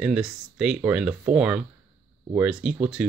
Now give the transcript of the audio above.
In the state or in the form where it's equal to